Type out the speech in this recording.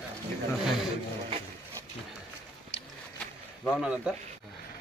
బాగున్నారంతా?